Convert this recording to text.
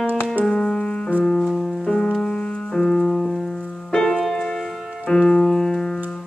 (no speech)